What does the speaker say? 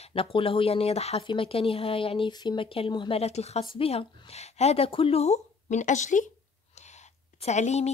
نقول له يعني يضعها في مكانها، يعني في مكان المهملات الخاص بها. هذا كله من أجل تعليمه.